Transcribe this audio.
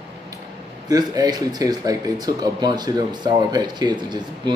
This actually tastes like they took a bunch of them Sour Patch Kids and just